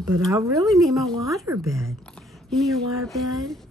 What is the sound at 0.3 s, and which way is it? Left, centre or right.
Speech, centre.